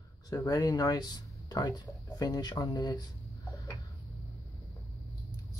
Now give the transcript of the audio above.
So very nice tight finish on this.